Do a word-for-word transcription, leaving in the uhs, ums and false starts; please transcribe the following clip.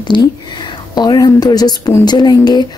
इतनी। और हम थोड़ा सा स्पून चलाएंगे।